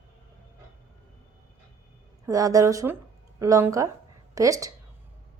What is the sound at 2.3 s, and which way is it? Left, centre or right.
A woman's voice, centre.